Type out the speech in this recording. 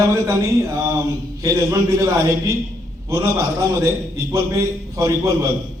त्यामध्ये त्यांनी हे जजमेंट दिलेलं आहे की पूर्ण भारतामध्ये equal pay for equal work.